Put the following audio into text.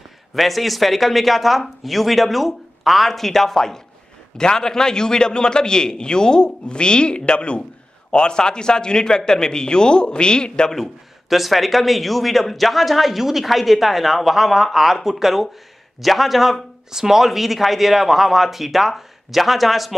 वैसे स्फेरिकल में क्या था, UVW R theta phi. ध्यान रखना UVW मतलब ये UVW, और साथ ही साथ यूनिट वेक्टर में भी UVW। तो स्फेरिकल में UVW, जहां जहां U दिखाई देता है ना वहां वहां R put करो, जहां जहां स्मॉल v दिखाई दे रहा है वहां वहां थीटा, जहां जहां।